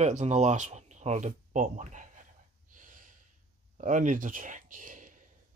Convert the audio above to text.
Better than the last one, or the bottom one now, anyway. I need a drink.